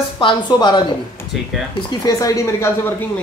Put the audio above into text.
512 GB। ठीक है। इसकी फेस आईडी मेरे ख्याल से वर्किंग।